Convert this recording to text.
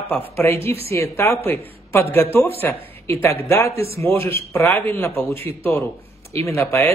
Пройди все этапы, подготовься, и тогда ты сможешь правильно получить Тору. Именно поэтому.